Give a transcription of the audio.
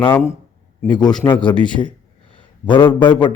નામની ઘોષણા કરી છે. ભરતભાઈ પટેલ.